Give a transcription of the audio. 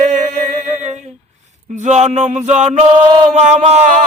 জনম জনম আমার।